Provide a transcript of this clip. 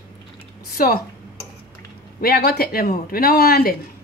So we are going to take them out. We don't want them.